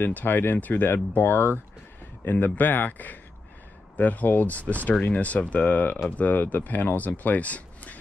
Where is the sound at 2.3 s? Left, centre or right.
Left.